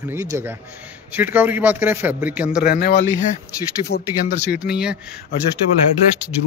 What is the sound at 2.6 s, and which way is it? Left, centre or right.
A man's voice, left.